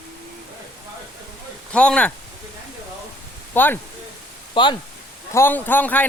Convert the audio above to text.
ทองน่ะ ปอน ปอน ทองใคร